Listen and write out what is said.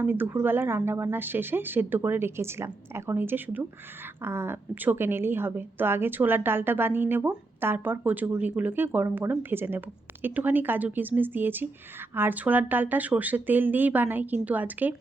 আমি দুপুরবেলা রান্নাবান্নার শেষে সেদ্ধ করে রেখেছিলাম। এখন এই যে শুধু ছকে নিলেই হবে। তো আগে ছোলার ডালটা বানিয়ে নেব, তারপর কচুরিগুলোকে গরম গরম ভেজে নেব। একটুখানি কাজু কিশমিশ দিয়েছি। আর ছোলার ডালটা সর্ষের তেল দিয়েই বানাই, কিন্তু আজকে।